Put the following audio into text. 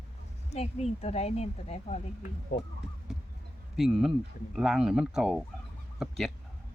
เลขวิ่งตัวใดเน้นตัวใดพอเลขวิ่ง วิ่งมันล่างนี่มันเก้ากับเจ็ด